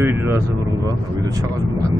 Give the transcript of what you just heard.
일이라서 그런가 여기도 차가 좀 많네.